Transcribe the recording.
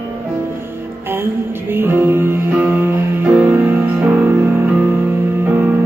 And me.